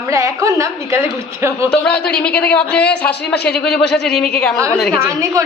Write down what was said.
আমরা এখন না বিকালে ঘুরতে যাবো। তোমরা হয়তো রিমিকে দেখে ভাবছো শাশুড়ি মা সেজে গুজে বসে আছে, রিমিকে কেমন করে রেখেছে।